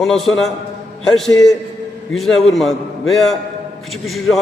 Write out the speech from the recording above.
Ondan sonra her şeyi yüzüne vurma veya küçük düşürücü.